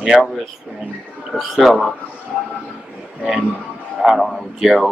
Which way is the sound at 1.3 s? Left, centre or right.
Centre.